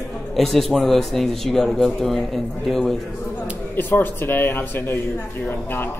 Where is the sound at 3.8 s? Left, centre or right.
Left.